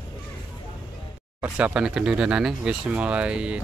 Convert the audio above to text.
Persiapan gendunane wis mulai.